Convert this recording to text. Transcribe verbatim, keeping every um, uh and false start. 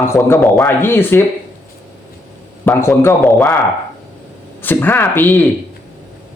างคนก็บอกว่า ยี่สิบ บางคนก็บอกว่า สิบห้า ปี